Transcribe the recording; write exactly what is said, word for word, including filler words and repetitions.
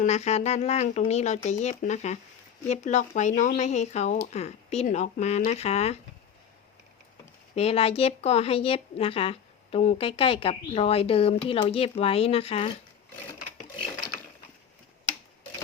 นะคะ ด้านล่างตรงนี้เราจะเย็บนะคะ เย็บล็อกไว้เนาะไม่ให้เขาอ่ะปิ้นออกมานะคะ เวลาเย็บก็ให้เย็บนะคะ ตรงใกล้ๆกับรอยเดิมที่เราเย็บไว้นะคะ